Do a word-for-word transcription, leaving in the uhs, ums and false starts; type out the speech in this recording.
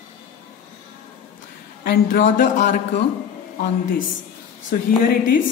And draw the arc on this. So here it is.